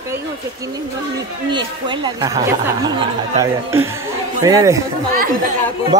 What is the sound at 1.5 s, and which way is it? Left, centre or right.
Speech, centre.